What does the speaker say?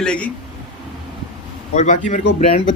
मिलेगी। और बाकी मेरे को ब्रांड।